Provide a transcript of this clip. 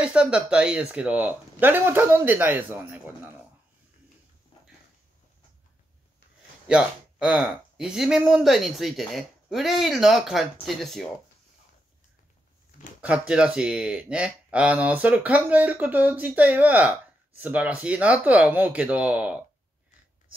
したんだったらいいですけど、誰も頼んでないですもんね、こんなの。いや、うん。いじめ問題についてね、憂いるのは勝手ですよ。勝手だし、ね。それを考えること自体は素晴らしいなとは思うけど、